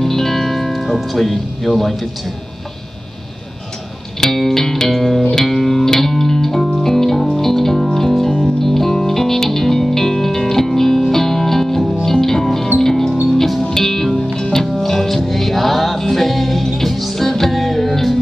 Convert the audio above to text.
Hopefully you'll like it too. All day I face the bear.